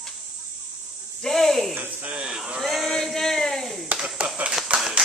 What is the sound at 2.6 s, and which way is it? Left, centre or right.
Speech, centre.